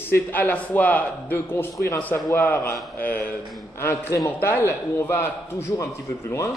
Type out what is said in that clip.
C'est à la fois de construire un savoir incrémental, où on va toujours un petit peu plus loin.